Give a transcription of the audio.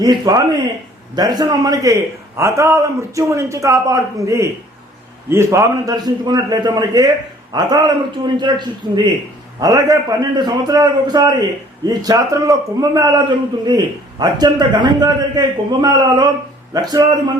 ఈ స్వామి దర్శనం మనకి అకాల మృత్యువు నుంచి కాపాడుతుంది. ఈ స్వామిని దర్శించుకున్నట్లయితే మనకి అకాల మృత్యువు నుంచి రక్షిస్తుంది. అలాగే 12 సంవత్సరాలకు ఒకసారి ఈ క్షేత్రంలో కుంభమేళా జరుగుతుంది. అత్యంత ఘనంగా జరిగే ఈ కుంభమేళాలో లక్షలాది మంది.